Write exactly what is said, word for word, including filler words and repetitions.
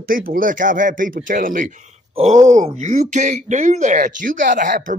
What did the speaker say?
People, look, I've had people telling me, oh, you can't do that. You gotta have permission.